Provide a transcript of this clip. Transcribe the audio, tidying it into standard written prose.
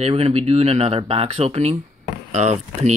Today we're going to be doing another box opening of Panini.